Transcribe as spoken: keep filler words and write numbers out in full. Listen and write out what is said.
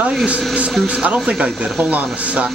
I use screws? I don't think I did. Hold on a sec.